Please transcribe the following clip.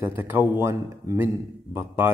تتكون من بطارية.